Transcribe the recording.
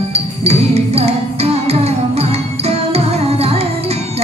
రి గ మ గ మ గ మ ద ని.